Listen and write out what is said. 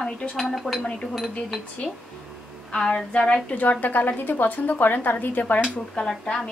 আমি একটু সামান্য পরিমাণে একটু হলুদ দিয়ে দিচ্ছি। আর যারা একটু জর্দা কালার দিতে পছন্দ করেন তারা দিতে পারেন ফ্রুট কালারটা। আমি